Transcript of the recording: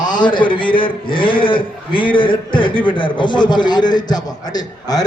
Super வீரர் வீரர் வீரர் வெற்றி பெற்றார். சூப்பர் வீரர். அடி.